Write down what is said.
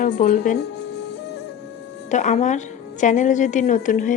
বলবেন। তো আমার চ্যানেলে যদি নতুন হয়ে